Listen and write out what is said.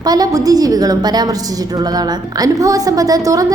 പല ബുദ്ധിജീവികളും പരാമർശിച്ചിട്ടുള്ളതാണ്. അനുഭവ സമ്പത്ത് തുറന്ന